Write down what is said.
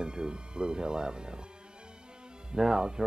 Into Blue Hill Avenue. Now turn.